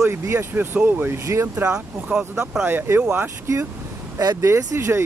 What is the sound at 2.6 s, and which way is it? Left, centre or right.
Speech, right.